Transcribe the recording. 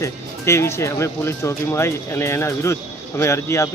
તે વિશે અમે પોલીસ ચોકીમાં આવી અને એના વિરુદ્ધ અમે અરજી આપી.